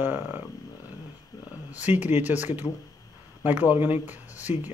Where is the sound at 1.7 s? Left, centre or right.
Right.